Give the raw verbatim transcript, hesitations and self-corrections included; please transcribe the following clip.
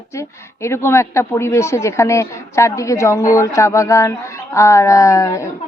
এরকম একটা পরিবেশে যেখানে চারদিকে জঙ্গল, চা বাগান আর।